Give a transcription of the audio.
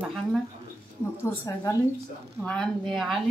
محمد دكتور صيدلي، وعندي علي.